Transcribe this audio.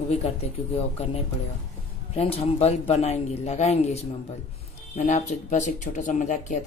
वो भी करते हैं क्योंकि वो करना ही पड़ेगा। फ्रेंड्स हम बल्ब बनाएंगे, लगाएंगे इसमें बल्ब। मैंने आपसे बस एक छोटा सा मजाक किया था।